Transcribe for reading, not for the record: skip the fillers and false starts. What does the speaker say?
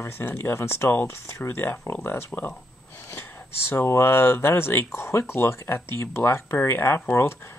Everything that you have installed through the App World as well. So that is a quick look at the BlackBerry App World.